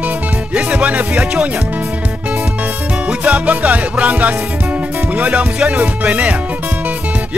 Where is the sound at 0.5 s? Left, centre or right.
Right.